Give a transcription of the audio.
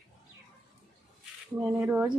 నేను ఈరోజు